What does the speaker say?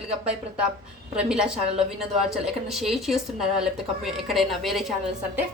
అబ్బాయి ప్రతాప్, ప్రమీల ఛానల్లో, వినోద్ వాళ్ళ ఛానల్ ఎక్కడైనా షేర్ చేస్తున్నారా, లేకపోతే ఎక్కడైనా వేరే ఛానల్స్ అంటే.